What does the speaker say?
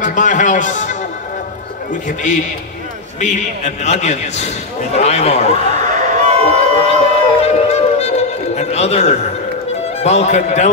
To my house, we can eat meat and onions and ajvar and other Balkan.